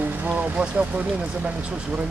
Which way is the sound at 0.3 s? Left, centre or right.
Centre.